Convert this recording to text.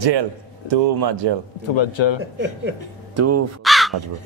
Gel. Too much gel. Too much gel. Too much, bro.